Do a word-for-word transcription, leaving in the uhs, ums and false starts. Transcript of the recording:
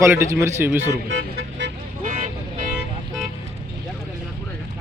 क्वालिटीची मिरची वीस रुपये.